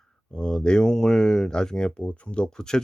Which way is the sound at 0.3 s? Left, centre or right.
Centre.